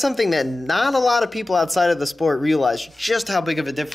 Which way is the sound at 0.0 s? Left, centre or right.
Centre.